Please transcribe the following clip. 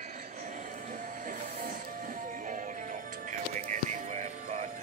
You're not going anywhere, bud.